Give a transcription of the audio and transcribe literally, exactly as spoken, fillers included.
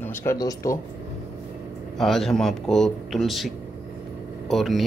नमस्कार दोस्तों, आज हम आपको तुलसी और नीम।